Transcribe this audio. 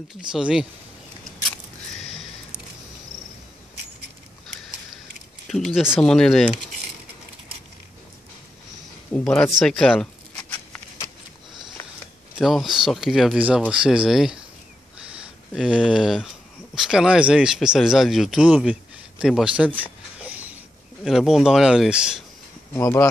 Tudo sozinho. Tudo dessa maneira aí. O barato sai caro. Então, só queria avisar vocês aí. Os canais aí especializados de YouTube, tem bastante. Era bom dar uma olhada nisso. Um abraço.